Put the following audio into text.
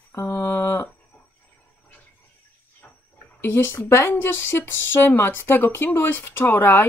Jeśli będziesz się trzymać tego, kim byłeś wczoraj,